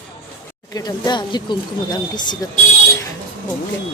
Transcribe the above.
Market ಅಂತ, ಅಲ್ಲಿ ಕುಂಕುಮದ ಅಂಗಡಿ ಸಿಗುತ್ತೆ. ಓಕೆ.